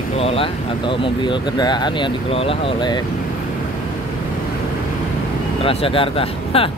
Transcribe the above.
Dikelola atau mobil kendaraan yang dikelola oleh Transjakarta.